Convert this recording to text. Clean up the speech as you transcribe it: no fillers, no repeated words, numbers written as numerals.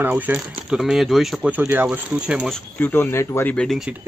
આવશે. તો તમે અહીંયા જોઈ શકો છો, જે આ વસ્તુ છે મોસ્ક્યુટો નેટવાળી બેડિંગ શીટ.